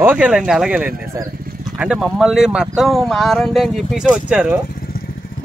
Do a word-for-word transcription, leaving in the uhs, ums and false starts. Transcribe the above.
ఓకేలేండి, అలాగేలేండి, సరే. అంటే మమ్మల్ని మొత్తం మారండి అని చెప్పేసి వచ్చారు.